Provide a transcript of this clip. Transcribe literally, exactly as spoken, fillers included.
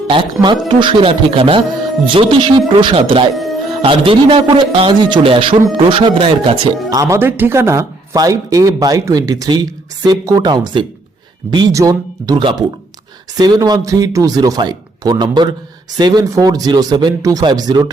একমাত্র সেরা ঠিকানা জ্যোতিষী প্রসাদ রায়। আর দেরি না করে আজই চলে আসুন প্রসাদ রায়ের কাছে। আমাদের ঠিকানা five A by twenty three, Sepco Township, B Zone, Durgapur seven one three two zero five. Phone number seven four zero seven two five zero.